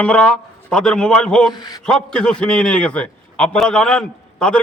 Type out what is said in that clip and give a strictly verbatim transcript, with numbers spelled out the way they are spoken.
Camera, তাদের mobile phone সব কিছু ছিনিয়ে নিয়ে গেছে। আপনারা জানেন তাদের।